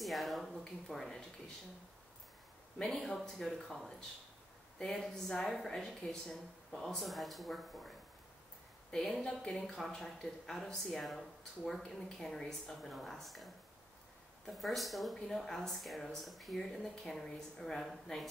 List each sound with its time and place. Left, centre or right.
0.0 s speech: centre
2.8 s speech: centre
8.9 s speech: centre